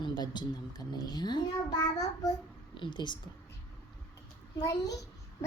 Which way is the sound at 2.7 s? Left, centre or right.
Left.